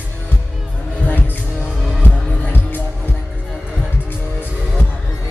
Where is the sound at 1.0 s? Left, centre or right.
Left.